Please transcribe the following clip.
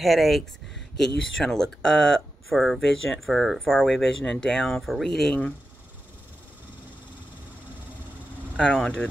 Headaches, get used to trying to look up for vision, for faraway vision, and down for reading. I don't want to